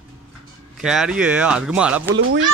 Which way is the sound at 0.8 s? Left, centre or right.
Centre.